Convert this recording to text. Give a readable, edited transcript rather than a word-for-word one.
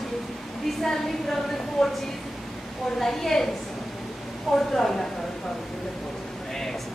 Di Sarli from the Forges or D'Arienzo or Troilo from the Forges. Exacto.